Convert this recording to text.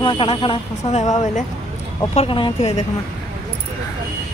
କାଣା କାଣା ପସନ୍ଦ ହେବା ବୋଇଲେ, ଅଫର୍ କାଣା କାଣା ଥିବା ଦେଖମା।